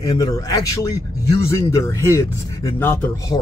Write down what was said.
And that are actually using their heads and not their hearts.